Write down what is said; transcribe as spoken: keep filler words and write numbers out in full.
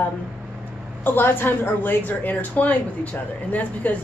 Um, a lot of times our legs are intertwined with each other, and that's because